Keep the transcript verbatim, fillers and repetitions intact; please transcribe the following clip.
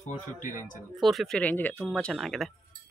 Four fifty ರೇಂಜಲ್ಲಿ. Four fifty ರೇಂಜ್ಗೆ ತುಂಬ ಚೆನ್ನಾಗಿದೆ.